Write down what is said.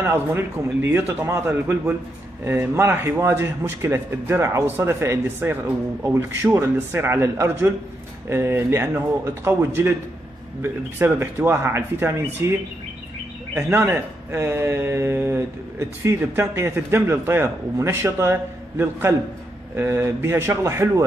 أنا اضمن لكم اللي يعطي طماطم للبلبل ما راح يواجه مشكلة الدرع أو الصدفة اللي تصير أو الكشور اللي تصير على الارجل، لأنه تقوي الجلد بسبب احتوائها على الفيتامين سي. هنا تفيد بتنقية الدم للطير ومنشطة للقلب، بها شغلة حلوة.